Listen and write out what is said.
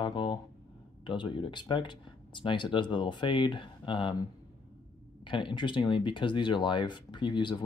Toggle does what you'd expect. It's nice, it does the little fade. Kind of interestingly, because these are live previews of